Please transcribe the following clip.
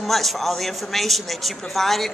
Much for all the information that you provided.